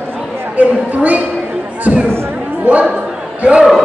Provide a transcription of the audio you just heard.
In 3, 2, 1, go!